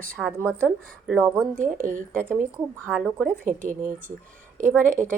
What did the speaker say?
স্বাদ মতন লবণ দিয়ে এইটাকে আমি খুব ভালো করে ফেটিয়ে নিয়েছি। এবারে এটা।